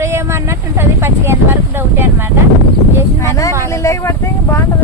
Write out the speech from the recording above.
ఏమన్నట్టుంటది, పచ్చిగా ఎంతవరకు డౌటే అనమాట. చేసిన మాత్రం బాగుంటది. పడితే బాగుంటది.